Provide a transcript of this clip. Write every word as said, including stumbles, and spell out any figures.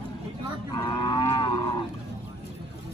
(no speech)